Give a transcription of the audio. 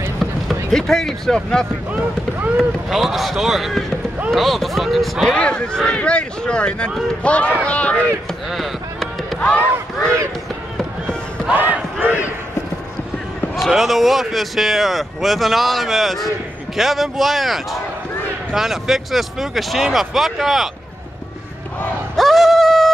He paid himself nothing. Hell of a story. Hell of a fucking story. It is. It's the greatest story. And then Paul Robbins. Yeah. So the Wolf is here with Anonymous, Kevin Blanch, trying to fix this Fukushima fuck up.